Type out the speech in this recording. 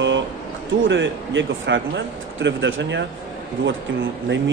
Który jego fragment, które wydarzenia było takim najmilszym?